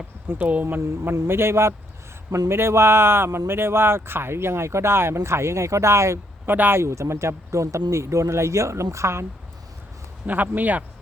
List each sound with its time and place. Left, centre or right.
0.3 s speech: right
10.2 s speech: right